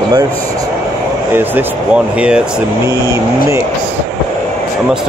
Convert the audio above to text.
The most is this one here. It's the Mi Mix. I must